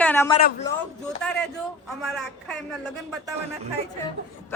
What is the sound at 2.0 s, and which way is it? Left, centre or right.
Speech, centre.